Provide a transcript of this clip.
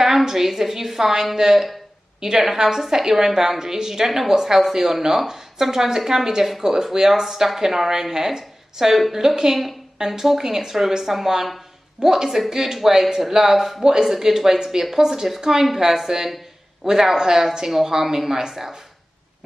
Boundaries if you find that you don't know how to set your own boundaries, you don't know what's healthy or not. Sometimes it can be difficult if we are stuck in our own head. So looking and talking it through with someone, what is a good way to love? What is a good way to be a positive, kind person without hurting or harming myself?